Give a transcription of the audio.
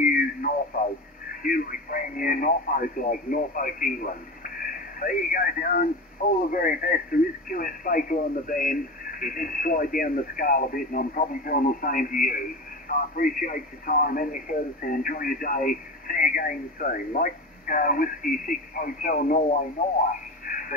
Norfolk. You like brand new Norfolk, like Norfolk, England. There you go, Darren. All the very best. There is QS Baker on the band. He did slide down the scale a bit, and I'm probably doing the same to you. So I appreciate your time and your courtesy. Enjoy your day. See you again soon. Mike Whiskey 6 Hotel, Norway, Norway.